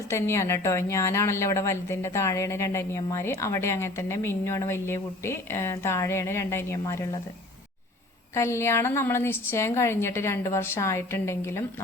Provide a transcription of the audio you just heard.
തന്നെയാണ് കേട്ടോ. ഞാനാണല്ലോ ഇവിടെ വലുതിന്റെ താഴെയാണ് രണ്ട് അനിയന്മാർ. അവിടെ അങ്ങനെ തന്നെ മിന്നുവാണ് വലിയ കുട്ടി, താഴെയാണ് രണ്ട് അനിയന്മാരുള്ളത്. കല്യാണം നമ്മൾ നിശ്ചയം കഴിഞ്ഞിട്ട് 2 വർഷമായിട്ടുണ്ടെങ്കിലും.